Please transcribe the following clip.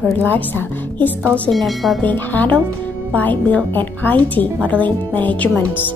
Lifestyle. He's also known for being handled by Bill and IT Modeling Management.